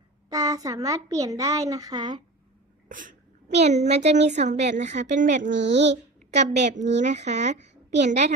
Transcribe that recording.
ตาสามารถเปลี่ยนได้นะคะ เปลี่ยนมันจะมีสองแบบนะคะ เป็นแบบนี้กับแบบนี้นะคะ เปลี่ยนได้